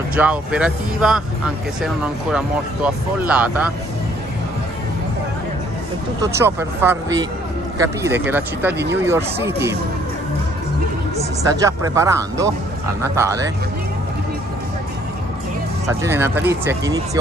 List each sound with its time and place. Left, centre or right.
0.1 s speech: centre
6.2 s speech: centre
11.4 s speech: centre
15.9 s speech: centre